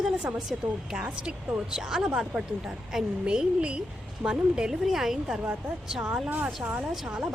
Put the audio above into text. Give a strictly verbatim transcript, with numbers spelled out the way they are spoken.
సమస్యతో, గ్యాస్ట్రిక్తో చాలా బాధపడుతుంటారు. And mainly మనం డెలివరీ అయిన తర్వాత చాలా చాలా చాలా.